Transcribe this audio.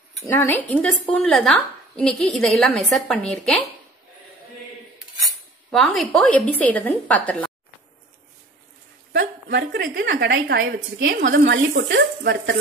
நான் இந்த ஸ்பூன்ல தான் இன்னைக்கு இதையெல்லாம் மெஷர் பண்ணியிருக்கேன். வாங்க இப்போ எப்படி செய்யறதுன்னு பாத்திரலாம். இப்ப வறுக்கிறதுக்கு நான் கடாய் காய வச்சிருக்கேன். முதல் மல்லி போட்டு வறுத்துடலாம்.